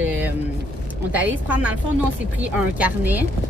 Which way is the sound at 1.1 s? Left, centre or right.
Centre.